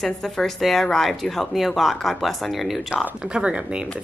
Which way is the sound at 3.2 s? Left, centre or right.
Centre.